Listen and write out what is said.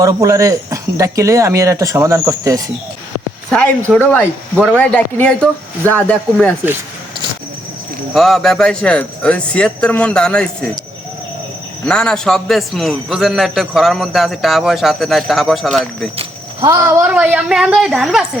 বড় পোলারে ডাকিলে আমি এর একটা সমাধান করতে আছি। সাইম ছোট ভাই, বড় ভাই ডাকি নিয়ে তো যা দেখ কমে আছে। হ্যাঁ ব্যাপারী সাহেব, ওই 76 মন ধান হয়েছে। না না সব বেশ বুঝেন না, একটা খরার মধ্যে আছে, টাকা পয়সা হাতে নাই, টাকা পয়সা লাগবে। হ্যাঁ বড় ভাই, আমি আন্দাজ ধান বাসে।